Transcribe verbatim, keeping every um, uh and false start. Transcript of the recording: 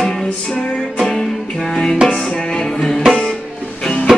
To a certain kind of sadness.